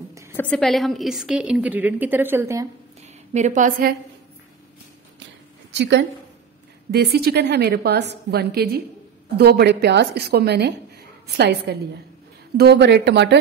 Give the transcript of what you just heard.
सबसे पहले हम इसके इंग्रेडिएंट की तरफ चलते हैं। मेरे पास है चिकन, देसी चिकन है मेरे पास 1 kg, 2 बड़े प्याज, इसको मैंने स्लाइस कर लिया है, 2 बड़े टमाटर।